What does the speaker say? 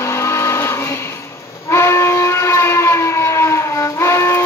(no speech)